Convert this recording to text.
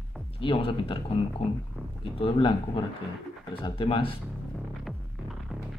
Y vamos a pintar con un poquito de blanco para que resalte más.